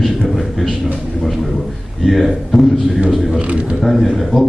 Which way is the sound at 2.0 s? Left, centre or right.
Centre.